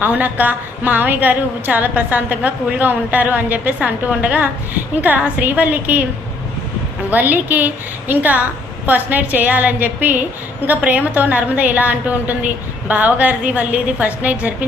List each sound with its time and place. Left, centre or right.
0.0 s a woman's voice: right
7.1 s a woman's voice: right